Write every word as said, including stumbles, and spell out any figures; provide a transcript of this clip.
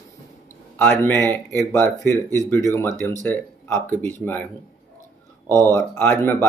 आज मैं एक बार फिर इस वीडियो के माध्यम से आपके बीच में आया हूँ और आज मैं बात।